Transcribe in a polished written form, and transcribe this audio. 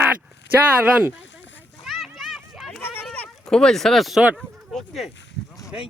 4 run. ખૂબ જ સરસ શોટ. ઓકે.